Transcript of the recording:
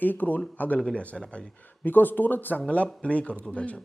एक रोल हा गलगले असायला पाहिजे, because तो ना चांगला प्ले करतो त्याच्यात.